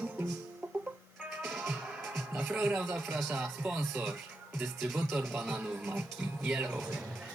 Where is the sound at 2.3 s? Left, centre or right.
Centre.